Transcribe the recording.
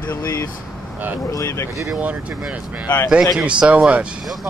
To leave. We're leaving. I'll give you 1 or 2 minutes, man. All right, Thank you so much.